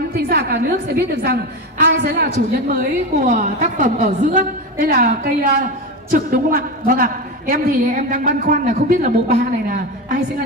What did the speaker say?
Thính giả cả nước sẽ biết được rằng ai sẽ là chủ nhân mới của tác phẩm ở giữa. Đây là cây trực đúng không ạ? Vâng ạ. Em thì em đang băn khoăn là không biết là bộ ba này là ai sẽ là.